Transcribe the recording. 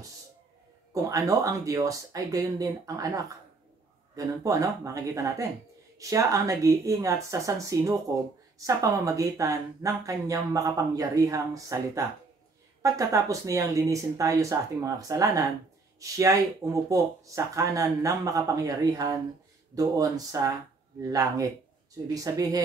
Kung ano ang Diyos ay gayon din ang anak. Ganun po, ano? Makikita natin. Siya ang nag-iingat sa sansinukob sa pamamagitan ng kanyang makapangyarihang salita. Pagkatapos niyang linisin tayo sa ating mga kasalanan, siya'y umupo sa kanan ng makapangyarihan doon sa langit. So, ibig sabihin,